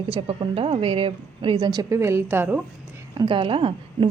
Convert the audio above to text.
చెప్పకుండా వేరే రీజన్ చెప్పి వెళ్తారు. ఇంకా అలా.